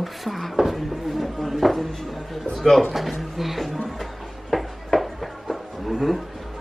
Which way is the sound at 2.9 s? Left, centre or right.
Centre.